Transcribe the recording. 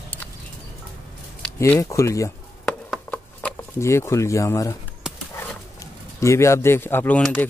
ये खुल गया, ये खुल गया हमारा। ये भी आप लोगों ने देख।